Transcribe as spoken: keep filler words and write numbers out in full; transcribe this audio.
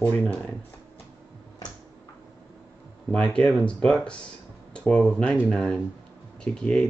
forty-nine. Mike Evans, Bucks, twelve of ninety-nine. Kiki.